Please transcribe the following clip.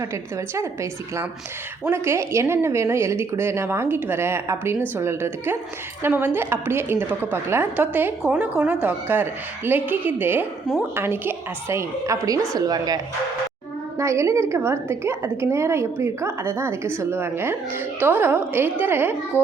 எடுத்து வச்சு அதை பேசிக்கலாம். உனக்கு என்னென்ன வேணும் எழுதி கொடு, நான் வாங்கிட்டு வரேன் அப்படின்னு சொல்கிறதுக்கு நம்ம வந்து அப்படியே இந்த பக்கம் பார்க்கலாம். தொத்தே கோண கோண தொக்கர் லெக்கிக்கு தே மூ அணிக்கு அசை அப்படின்னு சொல்லுவாங்க. நான் எழுதியிருக்க வார்த்தைக்கு அதுக்கு நேராக எப்படி இருக்கோ அதை தான் அதுக்கு சொல்லுவாங்க. தோரோ ஏத்தர.